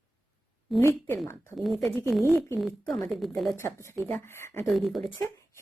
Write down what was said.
নৃত্যের মাধ্যমে। নেতাজিকে নিয়ে একটি নৃত্য আমাদের বিদ্যালয়ের ছাত্রছাত্রীরা তৈরি করেছে।